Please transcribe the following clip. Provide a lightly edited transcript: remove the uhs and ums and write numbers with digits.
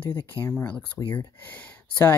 Through the camera, it looks weird. So I